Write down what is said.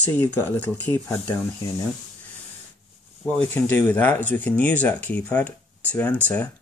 See, you've got a little keypad down here now. What we can do with that is we can use that keypad to enter.